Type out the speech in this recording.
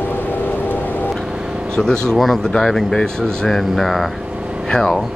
So this is one of the diving bases in Hel.